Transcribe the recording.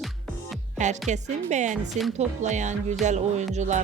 Herkesin beğenisini toplayan güzel oyuncular.